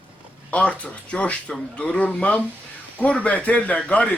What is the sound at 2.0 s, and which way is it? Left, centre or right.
Speech, left.